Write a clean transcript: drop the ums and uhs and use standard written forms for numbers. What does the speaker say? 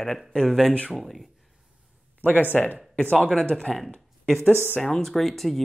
it eventually. Like I said, it's all going to depend. If this sounds great to you,